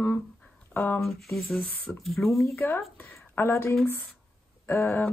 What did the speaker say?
Dieses Blumige. Allerdings.